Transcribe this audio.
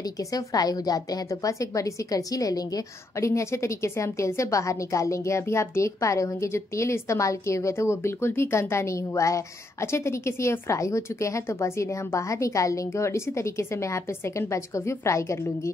तरीके से फ्राई हो जाते हैं। तो बस एक बड़ी सी करछी ले लेंगे और इन्हें अच्छे तरीके से हम तेल से बाहर निकाल लेंगे। अभी आप देख पा रहे होंगे जो तेल इस्तेमाल किए हुए थे वो बिल्कुल भी गंदा नहीं हुआ है। अच्छे तरीके से ये फ्राई हो चुके हैं। तो बस इन्हें हम बाहर निकाल लेंगे और इसी तरीके से मैं यहाँ पे सेकंड बैच को भी फ्राई कर लूँगी।